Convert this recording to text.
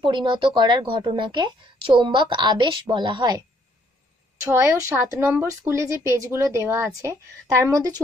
পরিণত করার ঘটনাকে চৌম্বক আবেশ বলা হয়। 6 ও 7 নম্বর স্কুলে যে পেজগুলো দেওয়া আছে তার মধ্যে।